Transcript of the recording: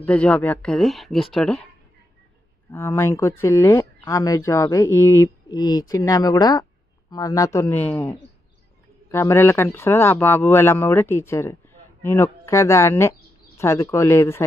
పెద్ద జాబ్ అక్కది గెస్టెడ్. మా ఇంకో చెల్లి ఆమె జాబే. ఈ చిన్న ఆమె కూడా నాతో కెమెరాలో కనిపిస్తుంది కదా, ఆ బాబు వాళ్ళ అమ్మ కూడా టీచర్. నేను ఒక్కదాన్నే చదువుకోలేదు.